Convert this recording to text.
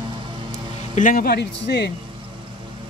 Wie lange war die zu sehen?